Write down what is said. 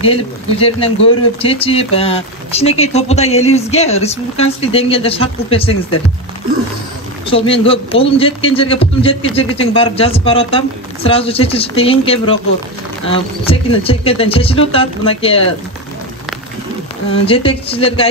Келип, бул жеринен көрүп, чечип, кичинекей топудай элибизге республиканский деңгээлде шарт кылып берсеңиздер. Ошол мен көп колум жеткен жерге, бутум жеткен жерге чейин барып жазып барып атам. Сразу чечилиш кыйын экен, бирок чекеден чечилип атат. Мынакей, жетекчилерге.